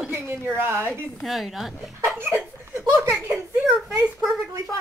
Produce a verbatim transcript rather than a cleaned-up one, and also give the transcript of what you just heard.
Looking in your eyes. No, you're not. I can, look, I can see her face perfectly fine.